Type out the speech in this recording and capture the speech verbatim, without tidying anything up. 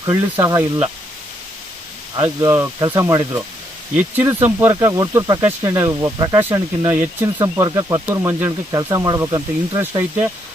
ಕಳ್ಳಿ ಸಹ ಇಲ್ಲ. ಅದು ಕೆಲಸ ಮಾಡಿದ್ರು. ಹೆಚ್ಚಿನ ಸಂಪರ್ಕ ವರ್ತೂರು ಪ್ರಕಾಶ್ ಪ್ರಕಾಶ್ ಅಣ್ಣಕ್ಕಿಂತ ಹೆಚ್ಚಿನ ಸಂಪರ್ಕ ಕೊತ್ತೂರು ಮಂಜಣ್ಣಕ್ಕೆ ಕೆಲಸ ಮಾಡ್ಬೇಕಂತ ಇಂಟ್ರೆಸ್ಟ್ ಐತೆ.